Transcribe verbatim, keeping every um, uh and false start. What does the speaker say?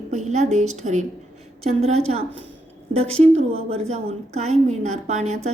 पहिला देश ठरेल. चंद्राच्या दक्षिण ध्रुवावर जाऊन काय मिळणार? पाण्याचा.